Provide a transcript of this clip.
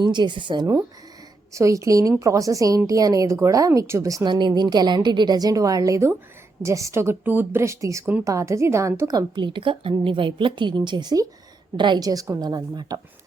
చేసేసాను. సో ఈ cleaning process ఏంటి అనేది కూడా మీకు చూపిస్తున్నాను. నేను దీనికి ఎలాంటి డిటర్జెంట్ వాడలేదు. జస్ట్ ఒక టూత్ బ్రష్ తీసుకుని పాతది, దాంతో కంప్లీట్గా అన్ని వైపులా క్లీన్ చేసి డ్రై చేసుకున్నాను అనమాట.